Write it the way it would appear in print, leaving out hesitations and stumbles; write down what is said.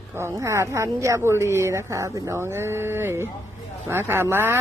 ของหาดธัญบุรีนะคะพี่น้องเอ้ย มาค่ะมา